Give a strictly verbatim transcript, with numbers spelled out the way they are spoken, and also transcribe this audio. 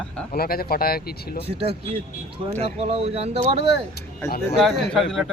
ওনার কাছে ক টাকা কি ছিল? সেটা কি থোড়ে না কলা ও জানতে পারবে? প্রায় তিন সাড়ে তিন লাখ।